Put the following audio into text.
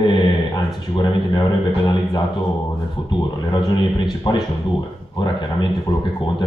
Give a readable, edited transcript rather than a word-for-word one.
Anzi sicuramente mi avrebbe penalizzato nel futuro. Le ragioni principali sono due. Ora chiaramente quello che conta è